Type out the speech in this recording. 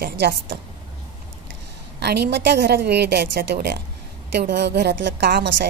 जास्त. आणि मग त्या घरात वेळ द्यायचा तेवढं घरातलं काम असायचं.